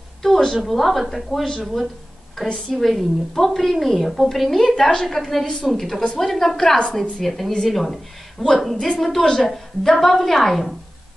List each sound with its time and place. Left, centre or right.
0.2 s a sound: centre
0.6 s a woman's voice: centre
2.7 s a woman's voice: centre
8.7 s a woman's voice: centre
9.4 s a woman's voice: centre